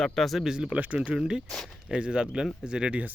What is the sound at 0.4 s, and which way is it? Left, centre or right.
Speech, centre.